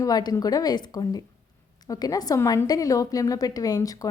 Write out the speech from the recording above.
వాటిని కూడా వేసుకోండి. ఓకేనా? సో మంటని లో ఫ్లేమ్లో పెట్టి వేయించుకోండి.